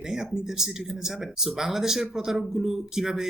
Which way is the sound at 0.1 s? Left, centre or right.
Centre.